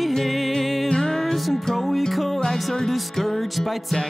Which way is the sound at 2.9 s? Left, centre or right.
Centre.